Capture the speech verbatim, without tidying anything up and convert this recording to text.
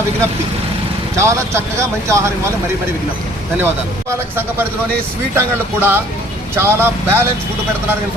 విజ్ఞప్తి, చాలా చక్కగా మంచి ఆహారం ఇవ్వాలి మరీ మరీ విజ్ఞప్తి. ధన్యవాదాలు. పాలక సంఘ పరిధిలోని స్వీట్ అంగళ్ళు కూడా చాలా బ్యాలెన్స్ ఫుడ్ పెడుతున్నారు.